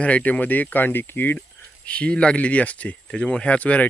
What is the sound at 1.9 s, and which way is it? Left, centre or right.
Speech, left.